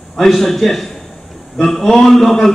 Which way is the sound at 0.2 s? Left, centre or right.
Centre.